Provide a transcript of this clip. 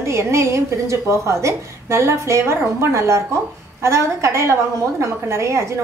எண்ணெயிலையும் பிரிஞ்சு போகாது. நல்லா ஃப்ளேவர் ரொம்ப நல்லாயிருக்கும். அதாவது கடையில் வாங்கும் போது நமக்கு நிறைய.